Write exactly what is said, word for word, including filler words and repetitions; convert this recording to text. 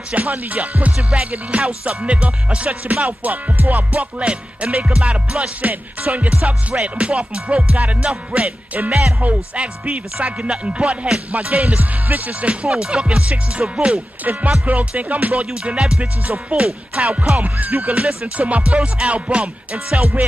Your honey up, put your raggedy house up, nigga, or shut your mouth up before I buck lead and make a lot of bloodshed. Turn your tux red. I'm far from broke, got enough bread. And mad hoes, ask Beavis, I get nothing but head. My game is vicious and cruel, fucking chicks is a rule. If my girl think I'm loyal, then that bitch is a fool. How come you can listen to my first album and tell where